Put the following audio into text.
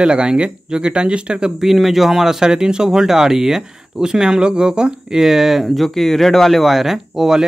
लगाएंगे, जो कि ट्रांजिस्टर के पिन में जो हमारा 350 वोल्ट आ रही है, तो उसमें हम लोगों को ये जो कि रेड वाले वायर हैं वो वाले।